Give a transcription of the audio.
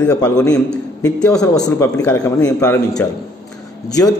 పాల్గొని నిత్యావసర వస్తువుల పంపిణీ కార్యక్రమాన్ని ప్రారంభించారు. జ్యోతి.